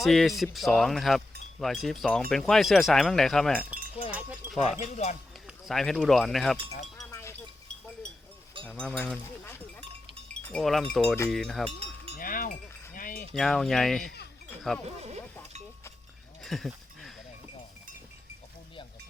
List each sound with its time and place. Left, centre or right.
0.0 s speech: centre
4.8 s speech: left
5.5 s speech: centre
7.1 s clink: centre
8.6 s speech: centre
12.1 s cowbell: left
13.3 s speech: centre
14.8 s speech: right
16.4 s a sound: centre